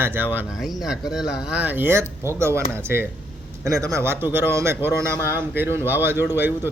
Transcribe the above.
જવાના, અહીંના કરેલા આ અહીંયા જ ભોગવવાના છે. અને તમે વાતું કરો અમે કોરોનામાં આમ કર્યું ને વાવાઝોડું આવ્યું તો.